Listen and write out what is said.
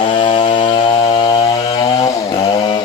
(no speech)